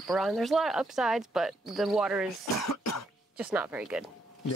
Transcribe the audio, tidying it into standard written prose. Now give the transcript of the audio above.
Run. There's a lot of upsides, but the water is just not very good.